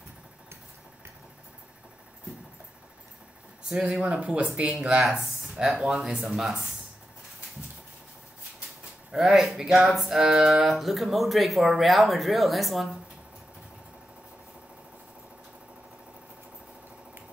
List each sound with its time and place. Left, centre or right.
3.6 s speech: right
4.7 s speech: centre
9.1 s speech: centre